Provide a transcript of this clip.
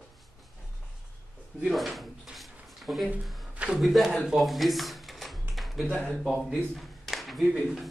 Zero items. Okay, so with the help of this, we will